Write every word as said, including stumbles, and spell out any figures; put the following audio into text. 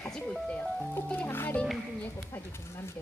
가지고 있대요. 코끼리 한 마리 행중에 곱하기 백만 배.